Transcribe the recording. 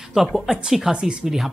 तो आपको अच्छी खासी स्पीड यहाँ।